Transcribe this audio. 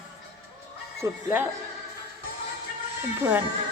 สุดแล้ว เพื่อนๆ